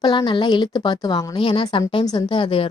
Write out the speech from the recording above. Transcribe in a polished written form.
நல்லா இழுத்து பார்த்து வாங்கணும். ஏன்னா சம்டைம்ஸ் வந்து அது.